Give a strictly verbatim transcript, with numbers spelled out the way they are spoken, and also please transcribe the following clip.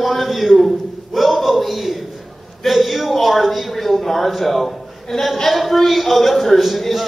One of you will believe that you are the real Naruto, and that every other person is.